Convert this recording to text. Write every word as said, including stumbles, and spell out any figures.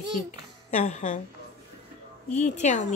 Uh-huh. You tell me.